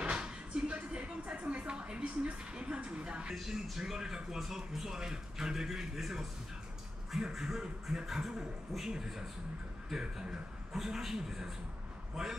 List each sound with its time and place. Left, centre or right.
0.0 s a sound: right
2.5 s music: right
3.3 s speech: centre
7.3 s a man's voice: centre